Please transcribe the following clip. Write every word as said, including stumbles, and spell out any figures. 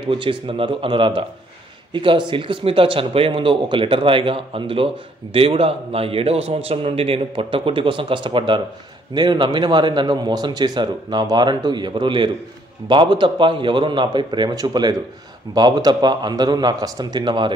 వచ్చేసిందన్నారు అనురాధ. ఇక సిల్క్ స్మిత చనిపోయే ముందు ఒక లెటర్ రాయగా అందులో, దేవుడా, నా ఏడవ సంవత్సరం నుండి నేను పొట్టకూటి కోసం కష్టపడ్డాను. నేను నమ్మిన వారే నన్ను మోసం చేశారు. నా వారంటూ ఎవరూ లేరు. బాబు తప్ప ఎవరూ నాపై ప్రేమ చూపలేదు. బాబు తప్ప అందరూ నా కష్టం తిన్నవారే.